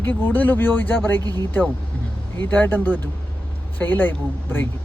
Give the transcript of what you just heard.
കൂടുതൽ ഉപയോഗിച്ചാൽ ബ്രേക്ക് ഹീറ്റാവും. ഹീറ്റായിട്ട് എന്ത് പറ്റും? ഫെയിലായി പോകും ബ്രേക്ക്.